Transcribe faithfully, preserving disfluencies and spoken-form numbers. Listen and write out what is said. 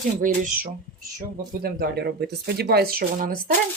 Потім вирішу, що ми будемо далі робити. Сподіваюсь, що вона не старенька.